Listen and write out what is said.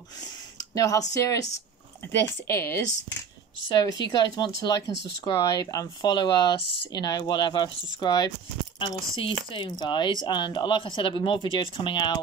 know how serious this is. So if you guys want to like and subscribe and follow us, you know, whatever, subscribe. And we'll see you soon, guys. And like I said, there'll be more videos coming out.